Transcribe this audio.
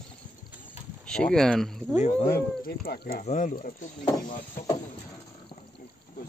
Chegando. Levando, levando. Tá tudo enrolado só pra.